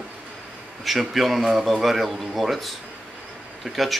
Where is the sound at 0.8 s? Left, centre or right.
Centre.